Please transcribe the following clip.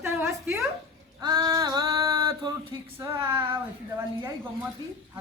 તને વાસ થયું? આ હવે થોડું ઠીક છે. આ વૈસી દવા લઈ આવી ગામમાંથી.